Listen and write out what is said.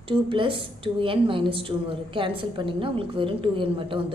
2 plus 2n minus 2 வரும். Cancel பண்ணிங்கன்னா உங்களுக்கு வெறும் 2n மட்டும் வந்துடும்.